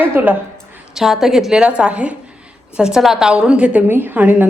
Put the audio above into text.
तुला चहा तर घेतलेलाच आहे. चल चला, आता आवरून घेते मी आणि नंतर.